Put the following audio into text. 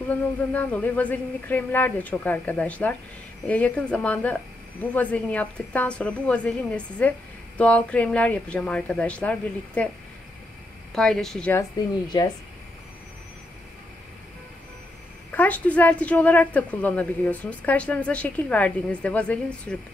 Kullanıldığından dolayı vazelinli kremler de çok arkadaşlar. Yakın zamanda bu vazelini yaptıktan sonra bu vazelinle size doğal kremler yapacağım arkadaşlar. Birlikte paylaşacağız, deneyeceğiz. Kaş düzeltici olarak da kullanabiliyorsunuz. Kaşlarınıza şekil verdiğinizde vazelin sürüp